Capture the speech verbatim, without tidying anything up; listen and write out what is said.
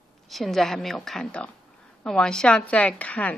现在还没有看到。那往下再看。